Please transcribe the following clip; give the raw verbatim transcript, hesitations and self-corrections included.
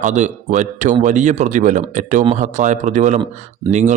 അത് ഏറ്റവും വലിയ പ്രതിഫലം, ഏറ്റവും മഹത്തായ പ്രതിഫലം നിങ്ങൾ.